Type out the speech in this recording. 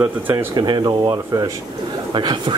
That the tanks can handle a lot of fish. I got